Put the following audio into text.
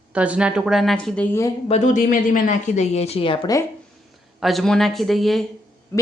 તજના ટુકડા નાખી દઈએ. બધું ધીમે ધીમે નાખી દઈએ છીએ આપણે. અજમો નાખી દઈએ.